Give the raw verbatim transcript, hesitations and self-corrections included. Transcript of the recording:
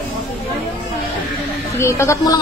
Sige, kagat mo lang.